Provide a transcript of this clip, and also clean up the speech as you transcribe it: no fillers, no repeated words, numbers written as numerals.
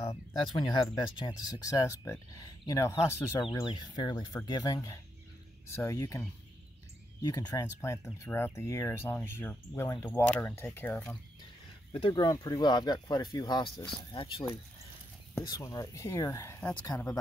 That's when you'll have the best chance of success. But you know, hostas are really fairly forgiving, so you can transplant them throughout the year as long as you're willing to water and take care of them. But they're growing pretty well. I've got quite a few hostas. Actually, this one right here, that's kind of about